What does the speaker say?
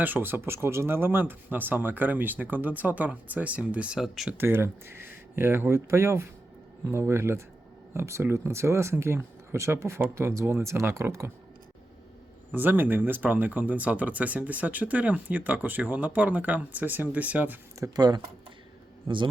Знайшовся пошкоджений елемент, а саме керамічний конденсатор C74. Я його відпаяв, на вигляд абсолютно цілесенький, хоча по факту дзвониться накоротко. Замінив несправний конденсатор C74 і також його напарника C70. Тепер.